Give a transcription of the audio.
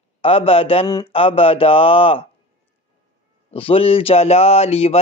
अबदन अबदा। ज़ुल जलालि।